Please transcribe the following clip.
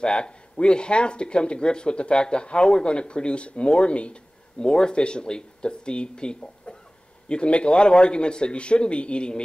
Fact, we have to come to grips with the fact of how we're going to produce more meat more efficiently to feed people. You can make a lot of arguments that you shouldn't be eating meat.